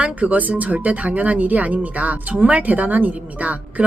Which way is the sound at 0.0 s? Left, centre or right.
Right.